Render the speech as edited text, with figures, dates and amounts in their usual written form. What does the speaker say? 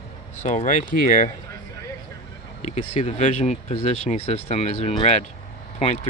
So right here, you can see the vision positioning system is in red, 0.3.